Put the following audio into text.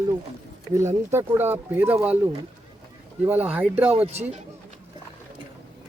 వీళ్ళంతా కూడా పేదవాళ్ళు. ఇవాళ హైడ్రా వచ్చి.